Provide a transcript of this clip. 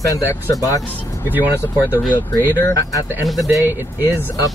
Spend the extra bucks if you want to support the real creator. At the end of the day, it is up